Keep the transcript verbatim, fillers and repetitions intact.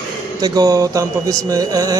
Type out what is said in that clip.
tego tam powiedzmy E.